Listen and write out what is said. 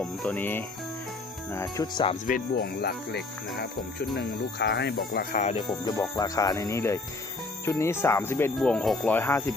ผมตัวนี้ นะชุด 31 บ่วงหลักเหล็กนะครับผมชุดหนึ่งลูกค้าให้บอกราคาเดี๋ยวผมจะบอกราคาในนี้เลย ชุดนี้ 31 บ่วง 650